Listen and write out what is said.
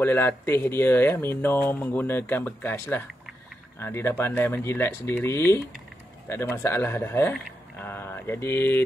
Boleh latih dia ya minum menggunakan bekas lah. Dia dah pandai menjilat sendiri. Tak ada masalah dah ya. Jadi.